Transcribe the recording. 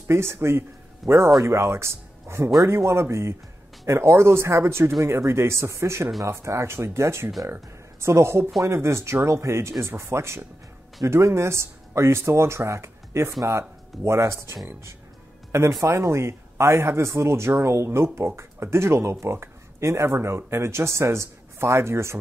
Basically, where are you, Alex? Where do you want to be? And are those habits you're doing every day sufficient enough to actually get you there? So the whole point of this journal page is reflection. You're doing this, are you still on track? If not, what has to change? And then finally, I have this little journal notebook, a digital notebook in Evernote, and it just says 5 years from